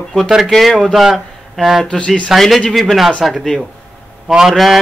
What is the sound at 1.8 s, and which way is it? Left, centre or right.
Speech, left.